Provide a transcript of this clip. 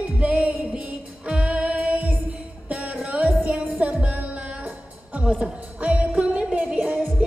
Baby eyes. Terus yang sebelah, oh nggak usah. Ayo come baby eyes.